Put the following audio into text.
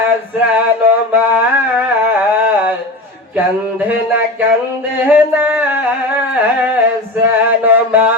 মা, কান্দে না কান্দে না মা।